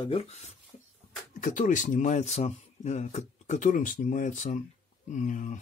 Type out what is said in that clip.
Которым снимается.